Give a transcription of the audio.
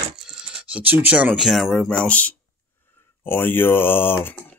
It's a two-channel camera, mouse on your